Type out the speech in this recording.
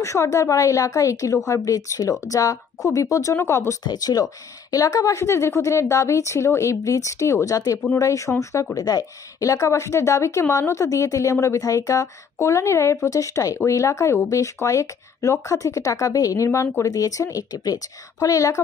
সর্দারপাড়া এলাকায় একটি লোহার ব্রিজ ছিল, যা খুব বিপজ্জনক অবস্থায় ছিল। এলাকাবাসীদের দীর্ঘদিনের দাবি ছিল এই ব্রিজটিও যাতে পুনরায় সংস্কার করে দেয়। এলাকাবাসীদের দাবিকে মান্যতা দিয়ে তেলিয়ামুড়া বিধায়িকা কল্যাণী রায়ের প্রচেষ্টায় ওই এলাকায়ও বেশ কয়েক লক্ষ থেকে টাকা ব্যয়ে নির্মাণ করে দিয়েছেন একটি ব্রিজ। ফলে এলাকা।